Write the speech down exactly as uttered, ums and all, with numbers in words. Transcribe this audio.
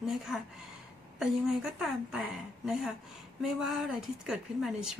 นะคะ แต่ยังไงก็ตามแต่นะคะ ไม่ว่าอะไรที่เกิดขึ้นมาในชีวิต